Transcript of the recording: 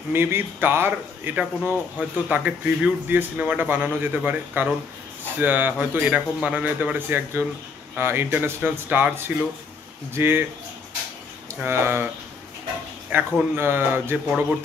Maybe তার এটা কোনো হয়তো তাকে ট্রিবিউট দিয়ে সিনেমাটা বানানো যেতে পারে, কারণ হয়তো এরকম বানানো যেতে পারে সে একজন ইন্টারন্যাশনাল স্টার ছিল যে এখন যে পরবর্তী।